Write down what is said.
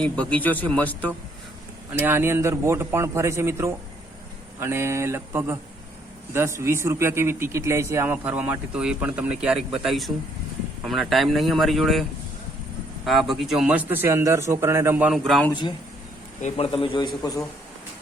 બગીચો છે મસ્ત અને આની અંદર બોટ પણ ફરે છે મિત્રો. અને લગભગ 10-20 રૂપિયા કેવી ટિકિટ લે છે આમાં ફરવા માટે, તો એ પણ તમને ક્યારેક બતાવીશું. હમણાં ટાઈમ નહીં અમારી જોડે. આ બગીચો મસ્ત છે, અંદર છોકરાને રમવાનું ગ્રાઉન્ડ છે, એ પણ તમે જોઈ શકો છો.